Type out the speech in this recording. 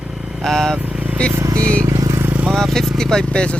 50, mga 55 pesos.